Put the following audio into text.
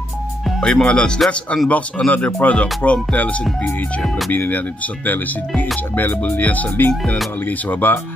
Okay mga lods, let's unbox another product from Telesin PH. Siyempre, binili natin ito sa Telesin PH. Available yan sa link na nakalagay sa baba.